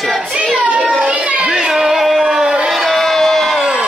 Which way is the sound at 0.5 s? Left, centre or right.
Right.